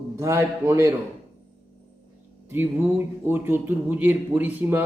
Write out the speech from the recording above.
অধ্যায় 15, ত্রিভুজ ও চতুর্ভুজের পরিসীমা।